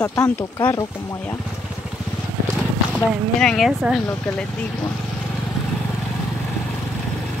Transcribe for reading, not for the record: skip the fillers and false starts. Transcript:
Tanto carro como allá. Vaya, miren, eso es lo que les digo.